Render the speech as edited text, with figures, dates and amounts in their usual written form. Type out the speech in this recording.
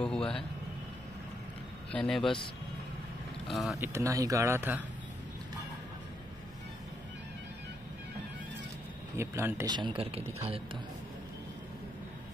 हुआ है। मैंने बस इतना ही गाड़ा था। ये प्लांटेशन करके दिखा देता हूँ।